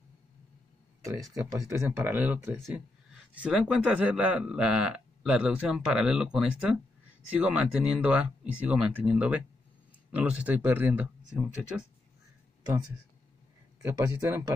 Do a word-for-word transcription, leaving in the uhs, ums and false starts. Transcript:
tres. Capacitores en paralelo tres, ¿sí? Si se dan cuenta de hacer la, la, la reducción en paralelo con esta, sigo manteniendo A y sigo manteniendo B. No los estoy perdiendo, ¿sí, muchachos? Entonces, capacitor en paralelo.